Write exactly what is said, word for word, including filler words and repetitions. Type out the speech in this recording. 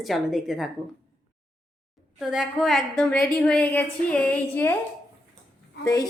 চলো দেখতে থাকো। তো দেখো একদম রেডি হয়ে গেছি, এই যে। তো এই।